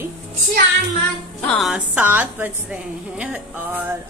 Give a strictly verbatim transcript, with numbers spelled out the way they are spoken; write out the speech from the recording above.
शाम। हाँ, सात बज रहे हैं और।